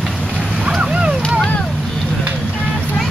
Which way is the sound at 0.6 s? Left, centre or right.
Centre.